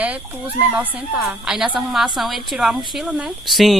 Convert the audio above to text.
Para os menores sentar. Aí nessa arrumação ele tirou a mochila, né? Sim.